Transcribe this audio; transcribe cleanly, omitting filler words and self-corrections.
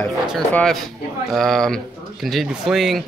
Turn 5. Continue fleeing.